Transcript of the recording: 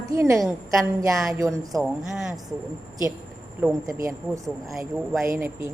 ที่ 1 กันยายน 2507 ลงทะเบียนผู้สูงอายุไว้ในปี